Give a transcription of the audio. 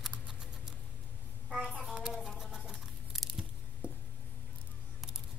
But it's okay, running is not gonna.